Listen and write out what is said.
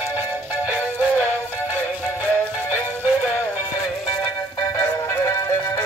Jingle bells swing and jingle bells ring.